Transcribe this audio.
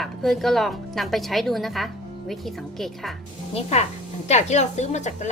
เพื่อนๆก็ลองนำไปใช้ดูนะคะ วิธีสังเกตค่ะ นี่ค่ะ หลังจากที่เราซื้อมาจากตลาด